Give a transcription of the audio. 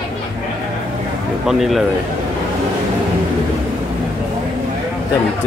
อยู่ต้นนี้เลย แจ่มจ